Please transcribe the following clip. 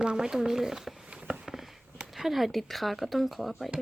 วางไว้ตรงนี้เลย ถ้าถ่ายติดขาก็ต้องขออภัยด้วย